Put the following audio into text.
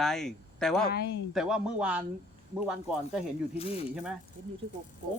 แต่ว่า ไกล แต่ว่าเมื่อวานก่อนก็เห็นอยู่ที่นี่ใช่ไหม เห็นอยู่ที่กก